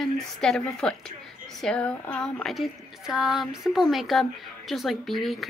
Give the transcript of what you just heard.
Instead of a foot. So, I did some simple makeup, just like BB.